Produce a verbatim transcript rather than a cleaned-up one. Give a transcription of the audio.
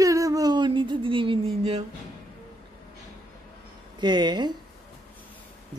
Cara más bonita tiene mi niña. ¿Qué?